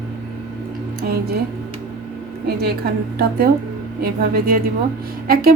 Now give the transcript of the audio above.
এই যে এখানটাতেও এভাবে দিয়ে দিব। একেবারে।